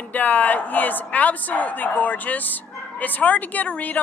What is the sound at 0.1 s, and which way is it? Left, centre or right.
A woman's voice, left.